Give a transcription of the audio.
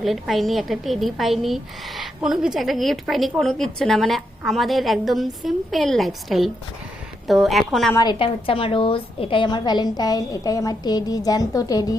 Chocolate পাইনি, একটা teddy পাইনি, কোনো কিছু, একটা গিফট পাইনি, কোনো কিচ্ছু না। মানে আমাদের একদম সিম্পল লাইফস্টাইল। তো এখন আমার এটা হচ্ছে আমার রোজ, এটাই আমার ভ্যালেন্টাইন, এটাই আমার টেডি, জ্যান্ত টেডি।